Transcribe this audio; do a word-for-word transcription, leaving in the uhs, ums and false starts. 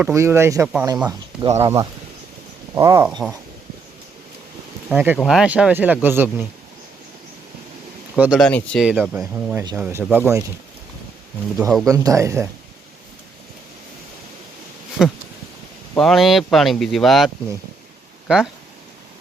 વયું જાય છે પાણીમાં, ગારામાં. ઓહો, અહીંયા કંઈક વાંસ આવે છે એટલે ગજબની, કોદડાની જ છે. એટલે ભાઈ, હું વાંસ આવે છે, ભાગો અહીંથી. બધું હાવ ગંધાય છે. પાણી પાણી, બીજી વાત નહીં કા.